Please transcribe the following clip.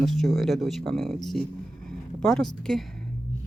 Що рядочками оці паростки.